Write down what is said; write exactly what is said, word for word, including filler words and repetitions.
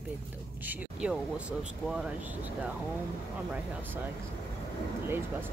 Bit though. Chill. Yo, what's up, squad? I just got home. I'm right here outside 'cause the lady's about to.